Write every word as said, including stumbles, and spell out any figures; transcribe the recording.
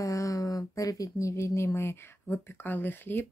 Перві дні війни ми випікали хліб.